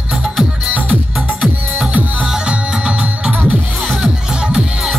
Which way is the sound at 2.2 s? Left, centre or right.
Centre.